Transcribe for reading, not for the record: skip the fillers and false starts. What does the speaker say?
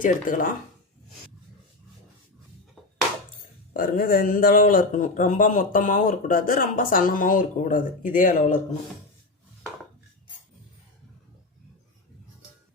எடுத்துக்கலாம். பாருங்கள், இது எந்த அளவில் இருக்கணும். ரொம்ப மொத்தமாகவும் இருக்கக்கூடாது, ரொம்ப சன்னமாகவும் இருக்கக்கூடாது. இதே அளவில் இருக்கணும்.